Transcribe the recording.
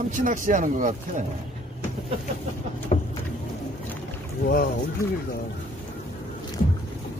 참치 낚시하는 것 같아. 와, 엄청 길다.